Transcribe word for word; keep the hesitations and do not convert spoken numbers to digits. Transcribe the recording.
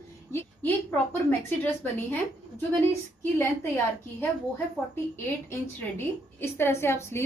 ये ये एक proper maxi dress बनी है। जो मैंने इसकी लेंथ तैयार की है वो है अड़तालीस इंच रेडी। इस तरह से आप स्लीव।